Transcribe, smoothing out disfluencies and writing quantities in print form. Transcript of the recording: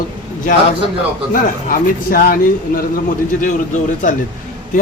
ज्या संजय राऊतांचा. नाही, अमित शहा आणि नरेंद्र मोदींचे जे दौरे चाललेत ते.